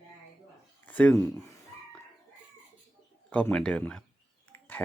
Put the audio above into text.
ซึ่ง ก็เหมือนเดิมครับ